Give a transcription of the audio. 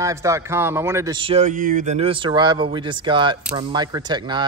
Knives.com. I wanted to show you the newest arrival we just got from Microtech Knives.